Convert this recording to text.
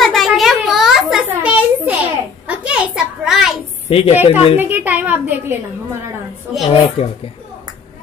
बताएंगे, वो सस्पेंस है। Okay, surprise. ठीक है, फिर काटने के टाइम आप देख लेना हमारा dance. Okay okay.